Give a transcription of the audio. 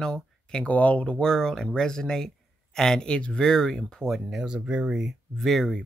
Can go all over the world and resonate. And it's very important. It was a very, very